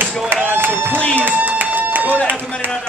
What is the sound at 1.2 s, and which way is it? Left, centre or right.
Run, right.